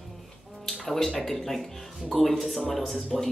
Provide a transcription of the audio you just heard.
I wish I could like go into someone else's body.